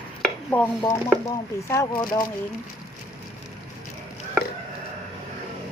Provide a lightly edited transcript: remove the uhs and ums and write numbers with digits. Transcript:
บองบองบองบอง พี่สาวก็ดองเอง